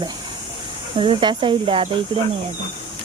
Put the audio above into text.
म्हणजे त्या साईडला, आता इकडे नाही आता.